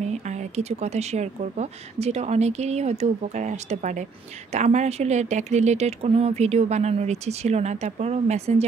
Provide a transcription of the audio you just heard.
আর কিছু কথা শেয়ার করব, যেটা অনেকেরই হয়তো উপকারে আসতে পারে। তো আমার আসলে টেক রিলেটেড কোনো ভিডিও বানানোর ইচ্ছে ছিল না, তারপরও মেসেঞ্জার।